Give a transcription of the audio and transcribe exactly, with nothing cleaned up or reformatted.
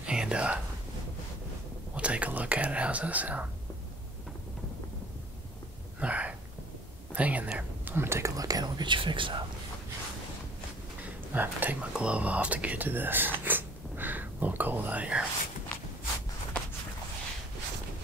And, uh, we'll take a look at it. How's that sound? All right. Hang in there. I'm gonna take a look at it. We'll get you fixed up. I have to take my glove off to get to this. A little cold out here.